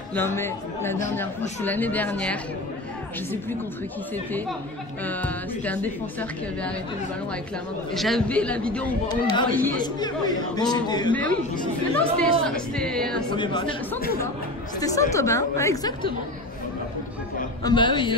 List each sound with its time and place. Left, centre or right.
0.1 s a man's voice: centre
5.0 s a man's voice: centre
7.9 s speech: centre
9.1 s a man's voice: centre
11.9 s speech: centre
13.3 s a man's voice: centre
14.8 s a man's voice: centre
17.6 s a man's voice: centre